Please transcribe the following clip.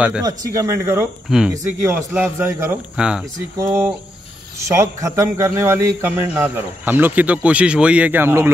तो अच्छी कमेंट करो, किसी की हौसला अफजाई करो, किसी को शौक खत्म करने वाली कमेंट ना करो। हम लोग की तो कोशिश वही है कि हम लोग।